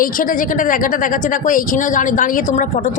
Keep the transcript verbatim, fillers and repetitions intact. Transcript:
এইখানে যেখানে জায়গাটা দেখাচ্ছে দেখো, এইখানেও দাঁড়িয়ে দাঁড়িয়ে তোমরা ফটো।